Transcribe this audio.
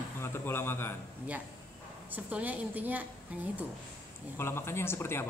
Mengatur pola makan. Ya, sebetulnya intinya hanya itu. Ya. Pola makannya yang seperti apa?